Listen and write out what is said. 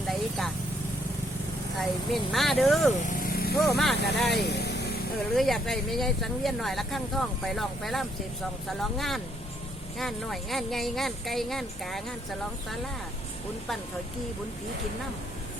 ใดกะ ไอ้เม่นมาเด้อโทรมาก็ได้ เออหรืออยากได้แม่ใหญ่สังเวียนหน่อยละข้างท้องไปลองไปล่ำสิบสองสลองงาน งานหน่อยงานใหญ่งานไกลงานกางานสลองศาลาบุญปั้นเขากี้บุญผีกินน้ำ